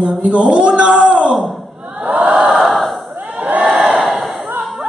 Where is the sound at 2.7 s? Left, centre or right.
Centre.